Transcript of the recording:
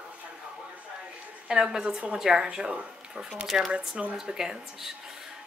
En ook met dat volgend jaar en zo. Voor volgend jaar, maar dat is nog niet bekend. Dus.